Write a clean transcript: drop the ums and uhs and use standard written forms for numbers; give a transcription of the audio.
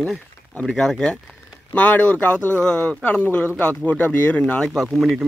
அப்படி கறக்க மாடு ஒரு கவத்தில் கடம்புக்குள்ள கவத்தை போட்டு அப்படியே 2 நாளைக்கு பக்குவம் பண்ணிட்டோம்.